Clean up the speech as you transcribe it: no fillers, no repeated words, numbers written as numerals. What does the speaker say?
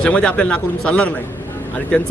त्याच्यामध्ये आपल्याला नाकारून चालणार नाही आणि त्यांचं.